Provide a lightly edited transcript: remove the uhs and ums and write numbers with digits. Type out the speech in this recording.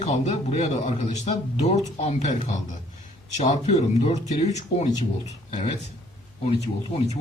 Kaldı? Buraya da arkadaşlar 4 amper kaldı. Çarpıyorum. 4 kere 3 12 volt. Evet. 12 volt. 12.